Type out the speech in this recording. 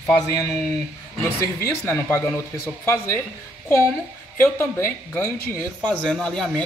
Fazendo meu serviço, né? Não pagando outra pessoa para fazer, como eu também ganho dinheiro fazendo alinhamento.